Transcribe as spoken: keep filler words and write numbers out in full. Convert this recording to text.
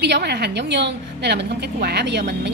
Cái dấu này là thành dấu nhân nên là mình không kết quả. Bây giờ mình mới.